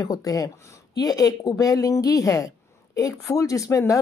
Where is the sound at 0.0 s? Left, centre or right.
Left.